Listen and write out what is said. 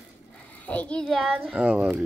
Thank you, Dad. I love you.